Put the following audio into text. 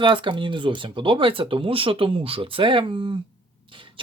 Зв'язка мені не зовсім подобається, тому що це.